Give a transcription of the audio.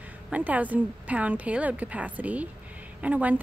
1,000 pound payload capacity, and a